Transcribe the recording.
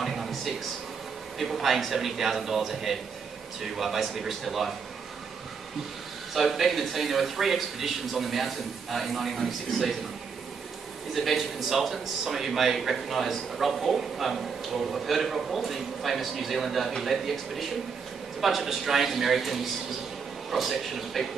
1996. People paying $70,000 a head to basically risk their life. So meeting the team, there were three expeditions on the mountain in 1996 season. His adventure consultants, some of you may recognise Rob Hall, or have heard of Rob Hall, the famous New Zealander who led the expedition. It's a bunch of Australians, Americans, there's a cross-section of people.